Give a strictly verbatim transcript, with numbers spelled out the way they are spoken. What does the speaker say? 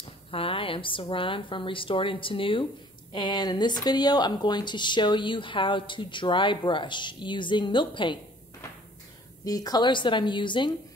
Hi, I'm Saron from Restored into New, and in this video I'm going to show you how to dry brush using milk paint. The colors that I'm using